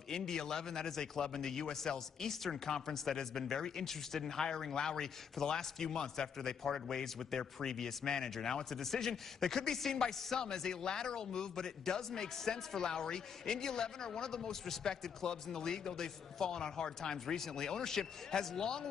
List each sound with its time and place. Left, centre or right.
0.3 s a man's voice: left